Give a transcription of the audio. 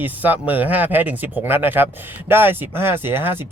เสมอ 5 แพ้ถึง 16 นัดนะครับ ได้ 15 เสีย